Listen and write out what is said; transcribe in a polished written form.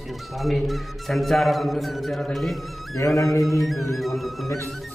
ಸ್ವಾಮಿ ಸಂಚಾರ ಬಂದು ಸಂಚಾರದಲ್ಲಿ ದೇವನಹಳ್ಳಿಯಲ್ಲಿ ಒಂದು ಪುಣ್ಯ.